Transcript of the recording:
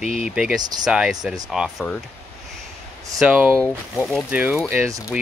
The biggest size that is offered. So what we'll do is we